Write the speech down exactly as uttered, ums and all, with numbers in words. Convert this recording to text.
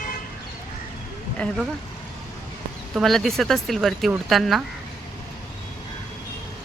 हे बघा, तुम्हाला दिसत असतील वरती उडताना.